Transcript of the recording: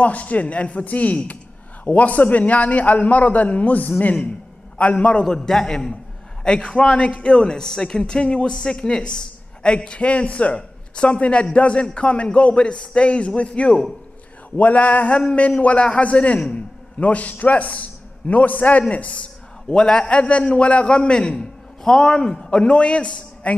Exhaustion and fatigue. Wasabin yani al-marad al-muzmin, al-marad al-da'im, a chronic illness, a continuous sickness, a cancer, something that doesn't come and go, but it stays with you. Wala hammin wala hazanin, nor stress, nor sadness. Wala adhan wala ghammin, harm, annoyance,